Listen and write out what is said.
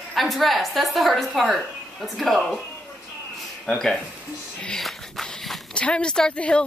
I'm dressed. That's the hardest part. Let's go. Okay. Time to start the hill.